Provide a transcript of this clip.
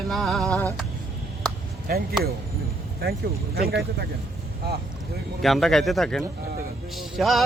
না। Thank you, thank you. গান গাইতে থাকেন। গানটা গাইতে থাকেন।